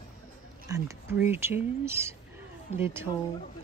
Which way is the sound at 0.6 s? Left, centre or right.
Centre.